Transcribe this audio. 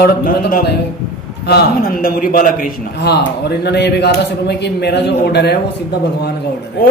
और तुम्हें तो पता ही। हाँ, नंदमुरी बालाकृष्ण। हाँ, और इन्होंने ये भी कहा था शुरू में कि मेरा जो ऑर्डर है वो सीधा भगवान का ऑर्डर है।